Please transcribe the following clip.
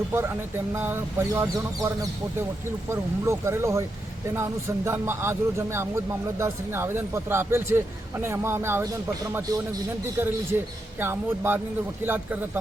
ઉપર અને તેમના પરિવારજનો પર અને પોતે વકીલ ઉપર હુમલો કરેલો હોય, તેના અનુસંધાનમાં આજરોજ અમે આમોદ મામલતદારશ્રીને આવેદનપત્ર આપેલ છે અને એમાં અમે આવેદનપત્રમાં તેઓને વિનંતી કરેલી છે કે આમોદ બારની અંદર વકીલાત કરતા.